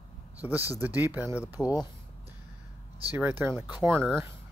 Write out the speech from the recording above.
So this is the deep end of the pool. See right there in the corner,